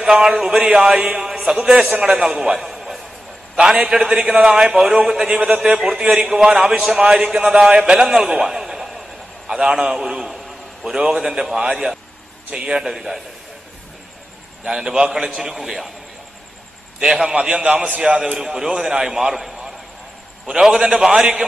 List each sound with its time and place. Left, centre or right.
0.0 s a man's voice: centre
3.5 s a man's voice: centre
5.3 s a man's voice: centre
14.6 s a man's voice: centre
17.0 s a man's voice: centre